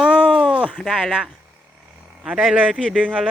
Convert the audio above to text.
ได้ละ เอาได้เลยพี่ดึงเอาเลย